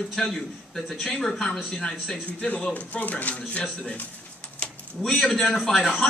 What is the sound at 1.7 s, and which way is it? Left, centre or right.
Speech, centre.